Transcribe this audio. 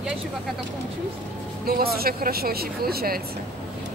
Я еще пока только учусь. Ну, у вас уже хорошо очень получается.